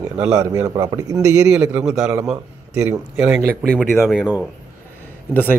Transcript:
நல்ல அருமையான ப்ராப்பர்ட்டி. இந்த ஏரியாவில் இருக்கிறவங்க தாராளமாக தெரியும். ஏன்னா எங்களுக்கு புளியம்பட்டி தான் வேணும், இந்த சைடு.